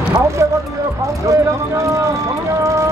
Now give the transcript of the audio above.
가운데 봐주세요. 가운데 정면, 정면.